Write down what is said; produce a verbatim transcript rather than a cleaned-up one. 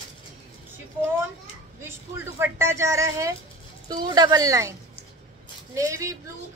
Chiffon wishful दुपट्टा जा रहा है two double nine. Navy blue.